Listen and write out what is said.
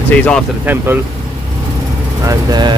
He's off to the temple, and